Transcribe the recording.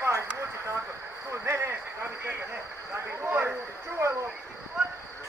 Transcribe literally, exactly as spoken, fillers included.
Izvuci tako. Tu, ne, ne, Gabi, čekaj, ne. Gabi, Čuvaj, čuvaj loptu.